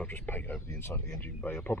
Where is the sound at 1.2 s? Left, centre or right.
Left.